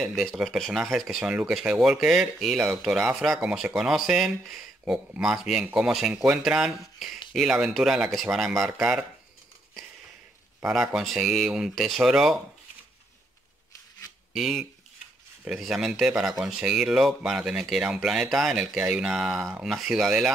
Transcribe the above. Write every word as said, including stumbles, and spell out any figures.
De estos dos personajes que son Luke Skywalker y la doctora Aphra, cómo se conocen, o más bien cómo se encuentran, y la aventura en la que se van a embarcar para conseguir un tesoro. Y precisamente para conseguirlo van a tener que ir a un planeta en el que hay una, una ciudadela.